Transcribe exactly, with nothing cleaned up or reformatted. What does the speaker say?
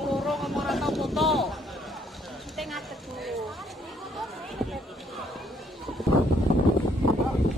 Loro ngomong ora tau foto. Maksudnya ngadeg dulu.